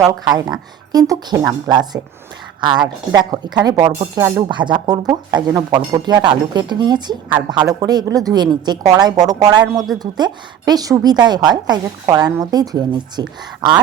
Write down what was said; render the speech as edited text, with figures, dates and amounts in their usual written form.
জল খায় না, কিন্তু খেলাম গ্লাসে। আর দেখো এখানে বরবটি আলু ভাজা করব, তাই জন্য বরবটি আর আলু কেটে নিয়েছি আর ভালো করে এগুলো ধুয়ে নিচ্ছি। কড়াই, বড় কড়াইয়ের মধ্যে ধুতে বেশ সুবিধাই হয়, তাই জন্য কড়াইয়ের মধ্যেই ধুয়ে নিচ্ছি। আর